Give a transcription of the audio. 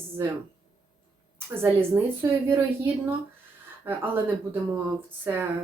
З залізницею, вірогідно, але не будемо в це.